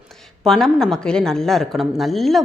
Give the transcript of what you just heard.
பணம் நம்ம கையில் நல்லா இருக்கணும், நல்ல.